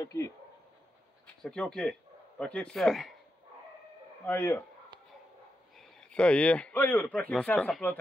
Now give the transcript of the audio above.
Aqui. Isso aqui é o quê? Pra que que serve? Aí, ó. Isso aí. Ô, Yuri, pra que serve essa planta?